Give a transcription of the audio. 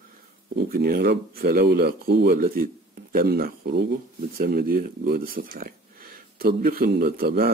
ممكن يهرب، فلولا قوة التي تمنع خروجه بنسمي دي جهد السطح العاكس. تطبيق الطابعة.